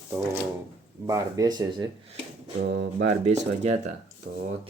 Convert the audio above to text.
તો બહાર બેસે છે, તો બહાર બેસવા ગયા હતા તો.